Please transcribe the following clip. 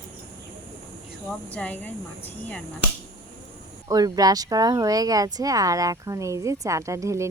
সব জায়গায় মাছি আর মাছি। ওর ব্রাশ করা হয়ে গেছে, আর এখন এই যে চাটা ঢেলে।